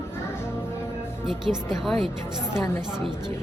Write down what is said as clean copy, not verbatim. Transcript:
Які встигають все на світі.